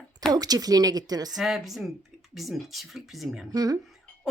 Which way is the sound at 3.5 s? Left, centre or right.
Right.